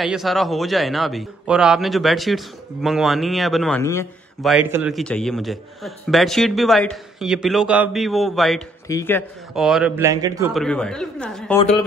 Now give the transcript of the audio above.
ये सारा हो जाए ना अभी। और आपने जो बेड शीट्स मंगवानी है, बनवानी है, वाइट कलर की चाहिए मुझे। बेड शीट भी वाइट, ये पिलो का भी वो वाइट, ठीक है, और ब्लैंकेट के ऊपर भी वाइट। होटल।